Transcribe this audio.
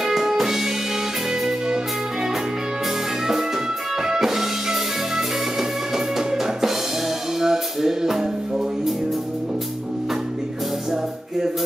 I don't have nothing left for you because I've given.